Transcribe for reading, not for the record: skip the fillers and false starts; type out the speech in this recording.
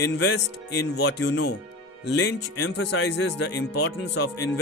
Invest in what you know. Lynch emphasizes the importance of